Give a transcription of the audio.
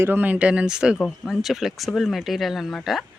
Zero మెయింటెనెన్స్తో ఇగో మంచి flexible material అనమాట.